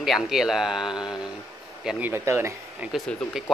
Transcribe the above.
Đèn kia là đèn inverter này, anh cứ sử dụng cái.